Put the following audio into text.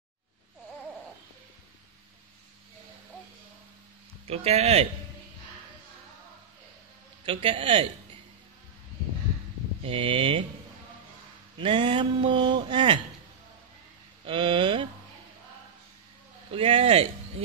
Coca ơi. Coca ơi. Ê. Nam mô A. Coca ơi.